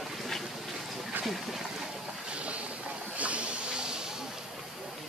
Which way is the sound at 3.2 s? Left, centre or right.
Right.